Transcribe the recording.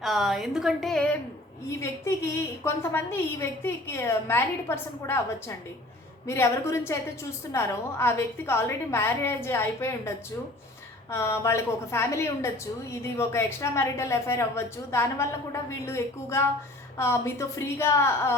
ఎందుకంటే ఈ వ్యక్తికి కొంతమంది ఈ వ్యక్తికి మ్యారీడ్ పర్సన్ కూడా అవ్వచ్చండి. మీరు ఎవరి గురించి అయితే చూస్తున్నారో ఆ వ్యక్తికి ఆల్రెడీ మ్యారేజ్ అయిపోయి ఉండొచ్చు, వాళ్ళకి ఒక ఫ్యామిలీ ఉండొచ్చు, ఇది ఒక extra marital affair అవ్వచ్చు. దానివల్ల కూడా వీళ్ళు ఎక్కువగా మీతో ఫ్రీగా